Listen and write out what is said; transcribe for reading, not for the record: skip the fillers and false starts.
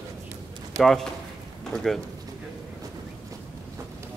Josh, we're good.